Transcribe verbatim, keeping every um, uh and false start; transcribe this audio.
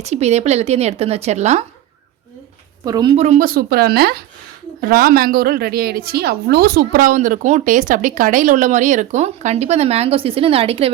இப்போ இதே போல் எல்லாத்தையும் வந்து எடுத்து வந்து வச்சிடலாம். இப்போ ரொம்ப ரொம்ப சூப்பரான ரா mango role ready ஆகிடுச்சு. அவ்வளோ சூப்பராக வந்துருக்கும். டேஸ்ட் அப்படியே கடையில் உள்ள மாதிரியே இருக்கும். கண்டிப்பாக அந்த மேங்கோ சீசன் இந்த அடிக்கிற.